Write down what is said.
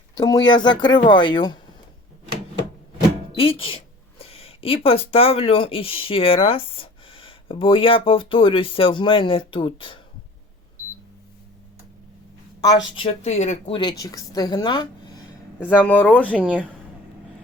Тому я закриваю піч і поставлю іще раз, бо я повторюся, в мене тут аж 4 курячих стегна заморожені.